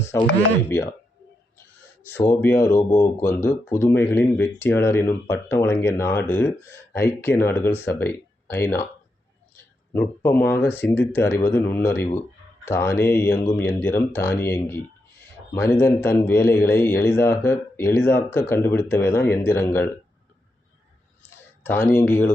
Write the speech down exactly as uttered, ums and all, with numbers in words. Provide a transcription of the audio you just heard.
Saudi Arabia. Sophia ரோபோவுக்கு வந்து புதுமைகளின் வெற்றியாளர் எனும் பட்டம் வழங்கிய நாடு ஐக்கிய நாடுகள் சபை, ஐநா. நுட்பமாக சிந்தித்து அறிவது நுண்ணறிவு. தானே இயங்கும் எந்திரம் தானியங்கி. மனிதன் தன் வேலைகளை எளிதாக எளிதாக்க கண்டுபிடித்தவை தான் எந்திரங்கள். தானியங்கிகளுக்கு.